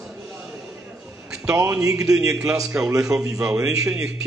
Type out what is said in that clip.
Kto nigdy nie klaskał Lechowi Wałęsie, niech